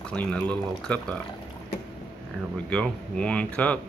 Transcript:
Clean that little old cup out. There we go. One cup.